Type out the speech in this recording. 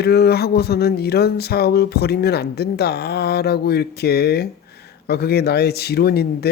하고서는 이런 사업을 벌이면 안 된다라고 이렇게, 그게 나의 지론인데.